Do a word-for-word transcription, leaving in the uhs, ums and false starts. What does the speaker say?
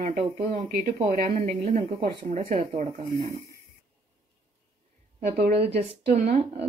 കേട്ടോ. ഉപ്പ് നോക്കിയിട്ട് പോരാന്നുണ്ടെങ്കിൽ നിങ്ങൾക്ക് കുറച്ചും കൂടെ ചേർത്ത് കൊടുക്കാവുന്നതാണ്. അപ്പോൾ ഇവിടെ ജസ്റ്റ് ഒന്ന്